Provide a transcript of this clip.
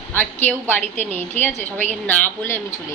আর কেউ বাড়িতে নেই, ঠিক আছে? সবাইকে না বলে আমি চলে।